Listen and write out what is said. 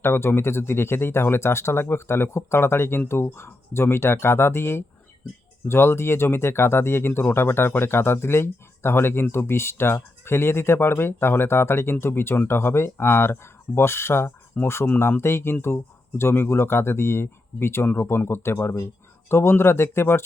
জমিতে যদি রেখে দিই তাহলে চাষটা লাগবে, তাহলে খুব তাড়াতাড়ি কিন্তু জমিটা কাদা দিয়ে, জল দিয়ে জমিতে কাদা দিয়ে কিন্তু রোটাভেটার করে কাদা দিলেই তাহলে কিন্তু বীজটা ফেলিয়ে দিতে পারবে, তাহলে তাড়াতাড়ি কিন্তু বিচনটা হবে। আর বর্ষা মৌসুম নামতেই কিন্তু জমিগুলো কাদা দিয়ে বিচন রোপণ করতে পারবে। তো বন্ধুরা দেখতে পাচ্ছ।